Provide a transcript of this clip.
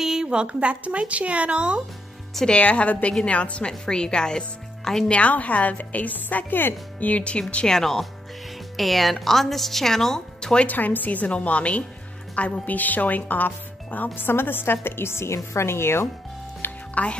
Welcome back to my channel. Today I have a big announcement for you guys. I now have a second YouTube channel, and on this channel, Toytime Seasonal Mommy, I will be showing off, well, some of the stuff that you see in front of you. I